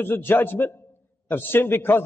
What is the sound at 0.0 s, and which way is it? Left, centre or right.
A man's voice, left.